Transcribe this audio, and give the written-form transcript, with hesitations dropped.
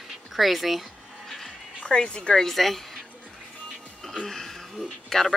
Crazy. Crazy, crazy. Got a